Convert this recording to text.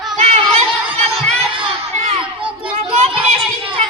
Kagız, kapaz, toprak. Nako plastik.